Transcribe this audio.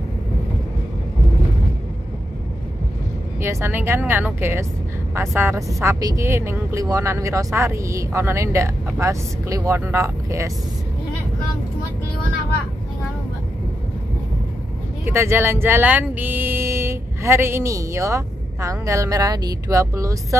Biasanya kan nganu guys, pasar sapi ki ning Kliwonan Wirosari, onone ndak pas Kliwon tok guys. Ini malam Jumat Kliwon apa ning anu, Mbak? Kita jalan-jalan di hari ini yo, tanggal merah di 29.